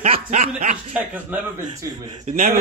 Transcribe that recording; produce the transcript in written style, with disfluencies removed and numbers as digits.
2 minute-ish tech has never been 2 minutes. It never.